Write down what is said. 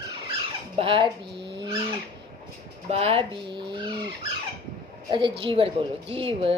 भाभी, भाभी। अच्छा, जीवल बोलो, जीवल।